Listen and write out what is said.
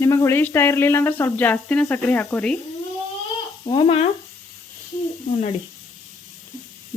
ನಿಮಗೆ ಹುಳಿ ಇಷ್ಟ ಇರಲಿಲ್ಲ ಅಂದ್ರೆ ಸ್ವಲ್ಪ ಜಾಸ್ತಿನೇ ಸಕ್ಕರೆ ಹಾಕೋರಿ. ಓಮ, ಹ್ಞೂ, ನೋಡಿ.